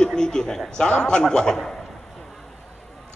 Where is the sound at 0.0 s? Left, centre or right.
Centre.